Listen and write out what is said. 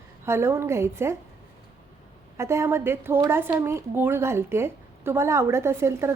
हलवून घ्यायचं आहे. आता ह्यामध्ये थोडासा मी गूळ घालते, तुम्हाला आवडत असेल तर.